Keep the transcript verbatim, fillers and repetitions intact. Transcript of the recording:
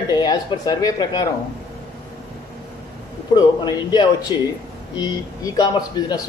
అంటే as per survey ప్రకారం ఇప్పుడు మన ఇండియా వచ్చి ఈ e commerce business.